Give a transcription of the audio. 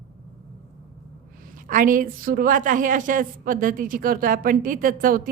आणि सुरुवात आहे अशाच पद्धतीची करतो आपण ती. तर चौथी.